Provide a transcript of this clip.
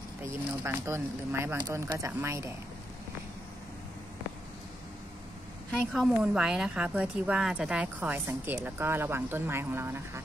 แต่ยิมโนบางต้นหรือไม้บางต้นก็จะไหม้แดด ให้ข้อมูลไว้นะคะ เพื่อที่ว่าจะได้คอยสังเกตแล้วก็ระวังต้นไม้ของเรานะคะ